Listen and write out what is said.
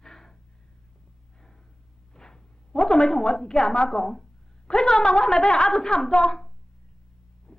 我仲未同我自己阿媽講，佢仲問我係咪俾人呃到差唔多。